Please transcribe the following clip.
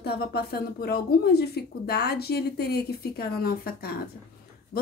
Estava passando por alguma dificuldade e ele teria que ficar na nossa casa.